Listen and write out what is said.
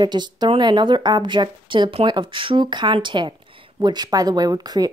Is thrown at another object to the point of true contact, which, by the way, would create